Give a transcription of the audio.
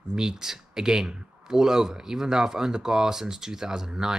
meat again, all over. Even though I've owned the car since 2009.